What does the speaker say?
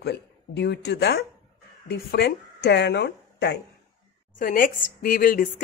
Due to the different turn on time. So next we will discuss.